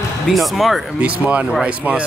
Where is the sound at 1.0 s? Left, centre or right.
Centre.